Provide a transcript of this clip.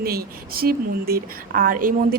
নেই, শিব মন্দির। আর এই মন্দির।